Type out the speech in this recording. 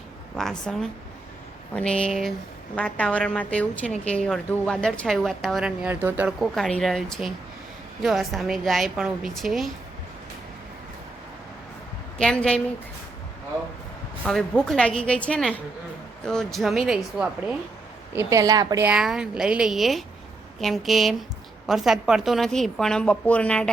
વાસણ. અને વાતાવરણમાં તો એવું છે ને કે અડધું વાદળછાયું વાતાવરણ ને અડધો તડકો કાઢી રહ્યો છે. જો આ સામે ગાય પણ ઊભી છે. કેમ જયમિક, હવે ભૂખ લાગી ગઈ છે ને? તો જમી લઈશું આપણે. એ પહેલાં આપણે આ લઈ લઈએ, કેમ કે વરસાદ પડતો નથી પણ બપોરના.